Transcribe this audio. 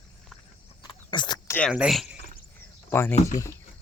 मस्त कॅन्ड आहे पाण्याची.